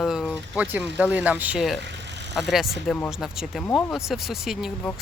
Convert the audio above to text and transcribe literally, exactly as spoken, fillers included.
Потім дали нам ще адреси, де можна вчити мову, це в сусідніх двох.